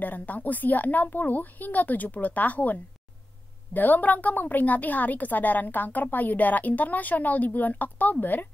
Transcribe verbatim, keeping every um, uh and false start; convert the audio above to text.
Rentang usia enam puluh hingga tujuh puluh tahun. Dalam rangka memperingati Hari Kesadaran Kanker Payudara Internasional di bulan Oktober,